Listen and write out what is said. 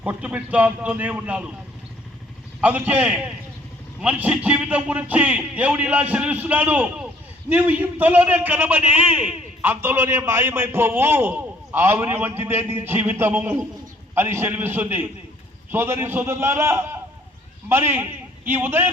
కొట్టుమిట్టాడుతూనే ఉన్నాడు. అందుకే మనిషి జీవితం గురించి దేవుడు ఇలా సెలవిస్తున్నాడు, నీవు ఇంతలోనే కనబడి అంతలోనే మాయమైపోవు, ఆవిరి వంటిదే నీ జీవితము అని సెలవిస్తుంది. సోదరి సోదరులారా, మరి ఈ ఉదయ.